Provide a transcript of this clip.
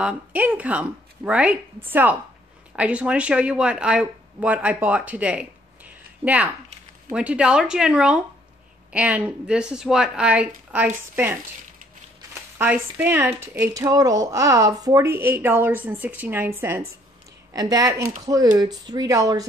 income, right? So I just want to show you what I bought today. Now, went to Dollar General, and this is what I spent. I spent a total of $48.69, and that includes $3.